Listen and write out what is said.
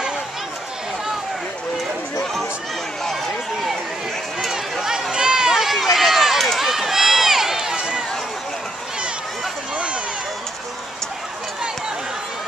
Why she right there all the chicken?